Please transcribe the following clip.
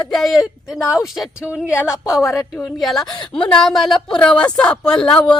त्या व्यक्तीनं औषध ठेवून गेला, पवारा ठेवून गेला, म्हणून आम्हाला पुरावा सापडला. व.